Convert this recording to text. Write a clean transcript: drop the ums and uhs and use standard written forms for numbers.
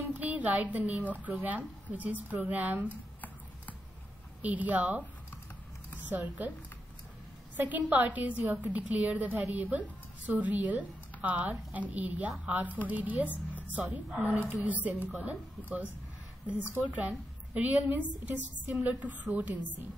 Simply write the name of program, which is program area of circle. Second part is you have to declare the variable. So real, r and area, r for radius, sorry, no need to use semicolon because this is Fortran. Real means it is similar to float in C.